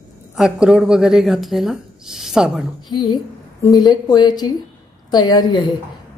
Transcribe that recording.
अक्रोड वगैरे घातलेला साबण. ही मिलेट पोह्याची तयारी आहे.